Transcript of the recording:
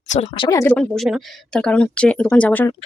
চলো, আশা করি আজকে দোকান বসবে না, তার কারণ হচ্ছে দোকান যাওয়া আসার।